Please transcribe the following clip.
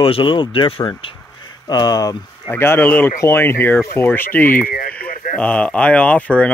Is a little different. I got a little coin here for Steve. I offer an